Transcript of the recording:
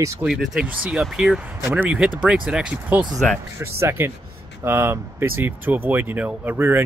Basically, the thing you see up here, and whenever you hit the brakes, it actually pulses that extra second, basically to avoid, you know, a rear end.